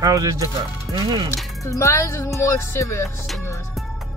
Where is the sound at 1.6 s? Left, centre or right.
Left.